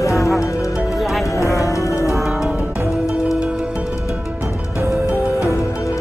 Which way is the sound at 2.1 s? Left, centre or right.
Centre.